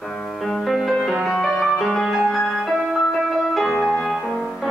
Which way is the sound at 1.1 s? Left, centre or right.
Centre.